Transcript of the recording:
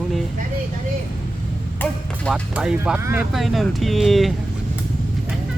ลูกนี้ วัดไปวัดเน็ตไปหนึ่งที